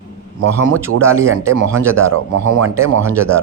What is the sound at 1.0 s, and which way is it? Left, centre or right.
Speech, centre.